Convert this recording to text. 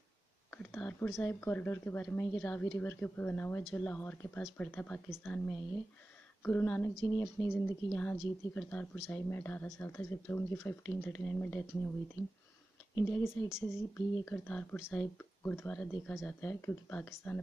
Kartarpur Sahib corridor के बारे में, ये रावी रिवर के ऊपर बना हुआ है जो लाहौर के पास पड़ता है, पाकिस्तान में है ये। गुरु नानक जी ने अपनी ज़िंदगी यहाँ जी थी करतारपुर साहिब में 18 साल तक, जब तक उनकी 1539 में डेथ नहीं हुई थी। इंडिया की साइड से भी ये करतारपुर साहिब गुरुद्वारा देखा जाता है, क्योंकि पाकिस्तान।